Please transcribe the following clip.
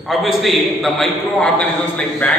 Obviously, the microorganisms like